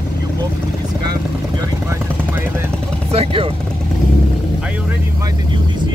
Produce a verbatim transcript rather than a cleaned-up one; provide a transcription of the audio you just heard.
You both with this car, you are invited to my event. Thank you. I already invited you this year.